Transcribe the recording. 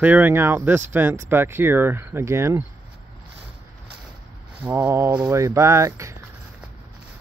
Clearing out this fence back here again, all the way back.